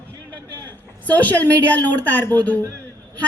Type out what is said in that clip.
Social ಮೀಡಿಯಲ್ಲಿ ನೋಡ್ತಾ ಇರ್ಬೋದು.